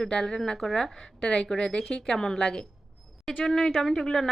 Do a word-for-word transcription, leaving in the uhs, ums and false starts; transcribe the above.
ডাল রান্না করা ট্রাই করে দেখি কেমন লাগে। এই জন্যই টমেটোগুলো।